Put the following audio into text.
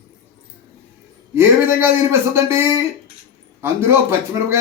ఏ విధంగా తినిపిస్తుందండి? అందులో పచ్చిమిరపకాయలు.